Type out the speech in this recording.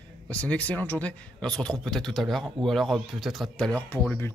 Passez une excellente journée. Et on se retrouve peut-être tout à l'heure, ou alors peut-être à tout à l'heure pour le bulletin.